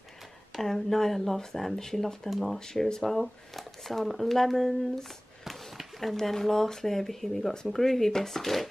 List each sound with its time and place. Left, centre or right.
0.6 s speech: centre
2.2 s speech: centre
2.6 s speech: centre
5.4 s a sound: centre
5.9 s speech: centre